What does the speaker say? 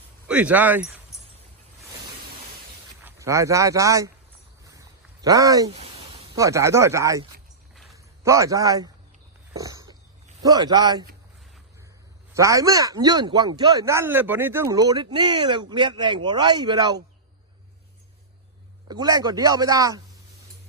อุ้ย ใช่ ใช่ ใช่ ใช่ ใช่ ถอย ใช่ ถอย ใช่ ถอย ใช่ ถอย ใช่ ใช่ เมื่อยืนกวางเฉยนั่นเลย พอนี้ถึงโลนิดนี่เลย กูเกลียดแรงกว่าไรไปเรา กูแหลงคนเดียวไปตา